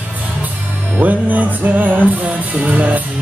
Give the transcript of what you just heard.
When they turned out the lights.